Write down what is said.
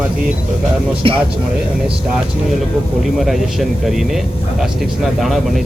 માંથી એક પ્રકારનો સ્ટાર્ચ મળે અને સ્ટાર્ચનું એ લોકો પોલિમરાઇઝેશન કરીને પ્લાસ્ટિક્સના દાણા બને.